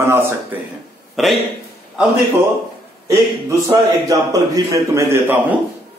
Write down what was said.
बना सकते हैं, राइट। अब देखो एक दूसरा एग्जाम्पल भी मैं तुम्हें देता हूं।